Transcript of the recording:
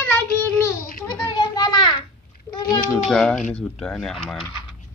Lagi ini, coba tuh yang sana. Ini sudah, ini aman.